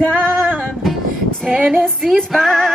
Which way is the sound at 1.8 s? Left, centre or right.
Centre.